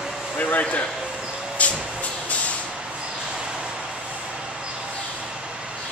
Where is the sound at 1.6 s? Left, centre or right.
Left.